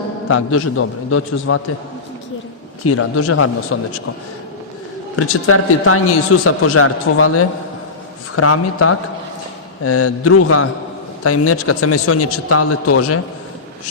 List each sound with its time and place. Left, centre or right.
0.3 s a man's voice: left
2.8 s a man's voice: left
5.1 s a man's voice: left